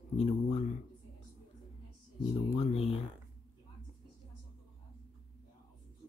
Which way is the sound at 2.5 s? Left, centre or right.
Left.